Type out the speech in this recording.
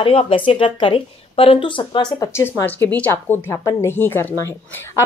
रहे हो आप वैसे व्रत करें, परंतु 17 से 25 मार्च के बीच आपको उद्यापन नहीं करना है। आप।